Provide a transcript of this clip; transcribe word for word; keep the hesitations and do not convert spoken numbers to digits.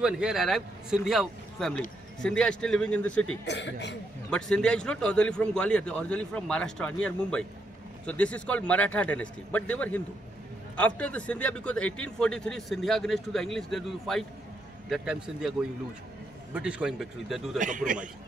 Even here arrived Scindia family. Scindia is still living in the city. But Scindia is not originally from Gwalior, they are originally from Maharashtra, near Mumbai. So this is called Maratha dynasty. But they were Hindu. After the Scindia, because eighteen forty-three Scindia against to the English, they do fight. That time Scindia going loose. British going victory, they do the compromise.